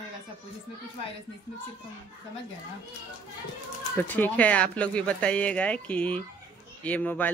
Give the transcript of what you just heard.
सब कुछ इसमें कुछ वायरस नहीं, इसमें सिर्फ हम समझ गए ना। तो ठीक है, आप लोग भी बताइएगा कि ये मोबाइल।